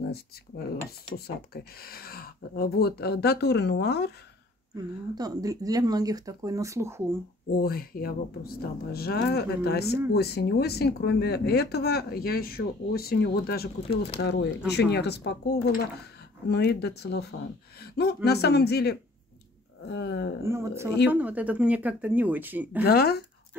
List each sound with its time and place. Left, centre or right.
1.1 s speech: left
4.7 s speech: centre
7.5 s speech: left
20.4 s speech: centre
22.8 s speech: left